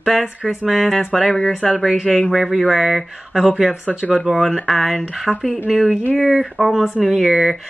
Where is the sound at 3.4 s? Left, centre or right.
Centre.